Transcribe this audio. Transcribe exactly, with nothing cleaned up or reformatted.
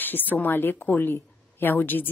Shisomwa lekoli ya.